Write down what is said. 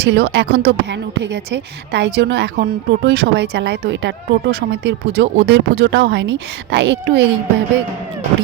ছিল, এখন তো ভ্যান উঠে গেছে, তাই জন্য এখন টোটোই সবাই চালায়। তো এটা টোটো সমিতির পুজো, ওদের পুজোটাও হয়নি, তাই একটু এইভাবে ঘুরিয়ে।